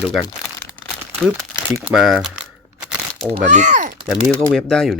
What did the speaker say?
ดูกัน ปึ๊บพลิกมา โอ้แบบนี้ แบบนี้ก็เวฟได้อยู่